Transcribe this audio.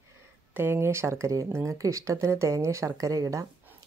തേങ്ങയും ശർക്കരയും നിങ്ങൾക്ക് ഇഷ്ടത്തിന് തേങ്ങയും ശർക്കരയും ഇടാം.